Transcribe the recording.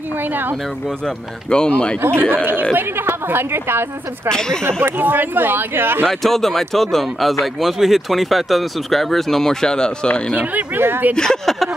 Right now. Whenever it goes up, man. Oh my god. He's waiting to have 100,000 subscribers before he starts vlogging. No, I told them, I was like, once we hit 25,000 subscribers, no more shout outs, so you know. He really did tell them.